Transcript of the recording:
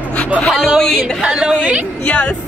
Halloween. Halloween? Yes.